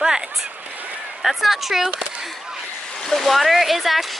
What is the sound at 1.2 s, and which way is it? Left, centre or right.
Speech, centre.